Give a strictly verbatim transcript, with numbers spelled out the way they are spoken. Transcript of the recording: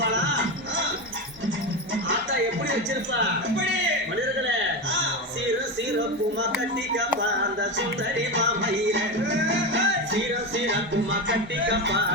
ஆத்தா எப்படி வச்சிருப்பா? மனிதர்களே, சீர சீரப்புமா கட்டிக்கப்பா அந்த சுந்தரி மாமையில, சீர சீரப்புமா கட்டிக்கப்பா.